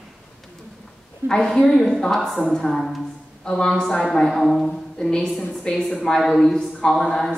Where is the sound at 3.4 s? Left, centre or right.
Centre.